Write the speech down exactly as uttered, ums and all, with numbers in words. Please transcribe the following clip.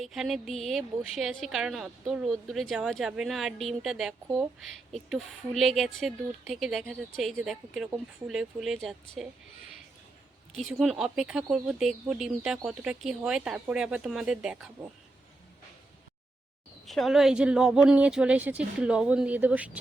এখানে দিয়ে বসে আছি, কারণ অত রোদ্দুরে যাওয়া যাবে না। আর ডিমটা দেখো একটু ফুলে গেছে, দূর থেকে দেখা যাচ্ছে। এই যে দেখো কীরকম ফুলে ফুলে যাচ্ছে। কিছুক্ষণ অপেক্ষা করব, দেখব ডিমটা কতটা কি হয়, তারপরে আবার তোমাদের দেখাবো। চলো, এই যে লবণ নিয়ে চলে এসেছি, একটু লবণ দিয়ে দেবো।